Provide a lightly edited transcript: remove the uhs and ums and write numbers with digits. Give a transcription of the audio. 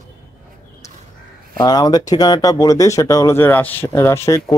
আর আমাদের ঠিকানাটা বলে দিই, সেটা হলো যে রাজশাহী।